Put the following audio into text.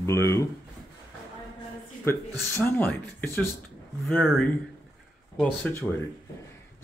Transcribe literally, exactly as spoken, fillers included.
Blue. But the sunlight, it's just very well situated.